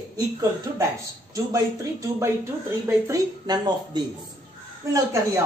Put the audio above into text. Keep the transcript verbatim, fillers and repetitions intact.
Equal to dash two by three, two by two, three by three, none of these. നിങ്ങൾക്കറിയാം.